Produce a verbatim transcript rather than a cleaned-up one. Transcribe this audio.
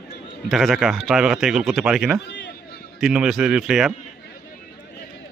দেখা যাক ট্রাইব্রেকার থেকে গোল করতে পারে কিনা তিন নম্বর জার্সির প্লেয়ার।